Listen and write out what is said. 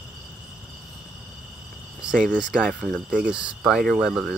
Save this guy from the biggest spider web of his